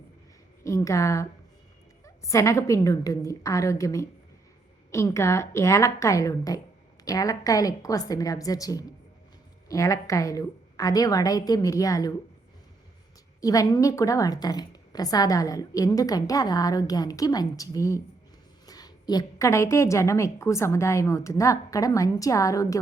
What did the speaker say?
ఇంకా శనగపిండి ఉంటుంది, ఆరోగ్యమే. ఇంకా ఏలక్కాయలు ఉంటాయి. ఏలక్కాయలు ఎక్కువ వస్తాయి, మీరు అబ్జర్వ్ చేయండి. ఏలక్కాయలు, అదే వడైతే మిరియాలు, ఇవన్నీ కూడా వాడతారండి ప్రసాదాలలో. ఎందుకంటే అవి ఆరోగ్యానికి మంచివి. ఎక్కడైతే జనం ఎక్కువ సముదాయం అవుతుందో అక్కడ మంచి ఆరోగ్య.